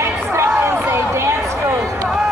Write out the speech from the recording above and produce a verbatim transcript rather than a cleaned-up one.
Next up is a dance group.